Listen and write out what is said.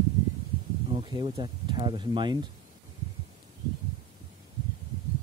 Okay, with that target in mind.